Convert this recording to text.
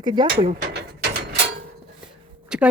Дякую. Чекаю.